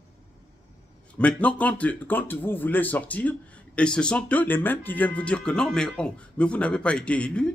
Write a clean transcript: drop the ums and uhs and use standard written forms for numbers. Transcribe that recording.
Maintenant, quand vous voulez sortir, et ce sont eux les mêmes qui viennent vous dire que non, mais vous n'avez pas été élu.